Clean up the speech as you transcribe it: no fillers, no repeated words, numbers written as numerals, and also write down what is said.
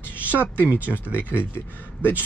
7500 de credite. Deci